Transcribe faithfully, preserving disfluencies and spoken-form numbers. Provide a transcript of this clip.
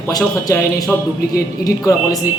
পয়সাও খরচা হয়নি, সব ডুপ্লিকেট এডিট করা পলিসি।